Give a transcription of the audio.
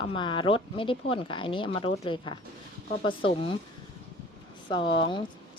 เอามารดไม่ได้พ่นค่ะ อันนี้เอามารดเลยค่ะ ก็ผสม2